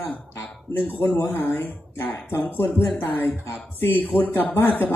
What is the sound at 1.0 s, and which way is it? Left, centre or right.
Speech, left.